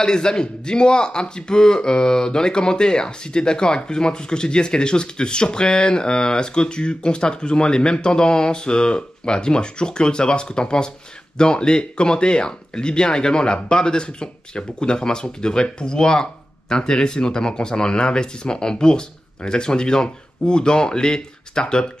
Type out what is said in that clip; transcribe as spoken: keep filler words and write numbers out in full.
Les amis, dis-moi un petit peu euh, dans les commentaires si tu es d'accord avec plus ou moins tout ce que je t'ai dit. Est-ce qu'il y a des choses qui te surprennent? euh, Est-ce que tu constates plus ou moins les mêmes tendances? euh, Voilà, dis-moi, je suis toujours curieux de savoir ce que tu en penses dans les commentaires. Lis bien également la barre de description, puisqu'il y a beaucoup d'informations qui devraient pouvoir t'intéresser, notamment concernant l'investissement en bourse, dans les actions dividendes ou dans les startups.